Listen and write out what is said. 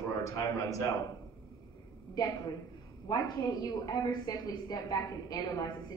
Before our time runs out. Declan, why can't you ever simply step back and analyze the